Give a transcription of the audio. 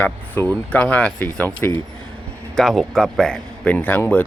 ครับ 0954249698 เป็นทั้งเบอร์